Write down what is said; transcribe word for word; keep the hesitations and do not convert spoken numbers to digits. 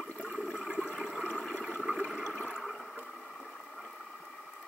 (no speech)